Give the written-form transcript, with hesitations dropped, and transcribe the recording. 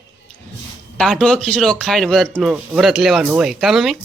ટાઢો ખીચડો ખાઈને વ્રત લેવાનું હોય કા મમ્મી?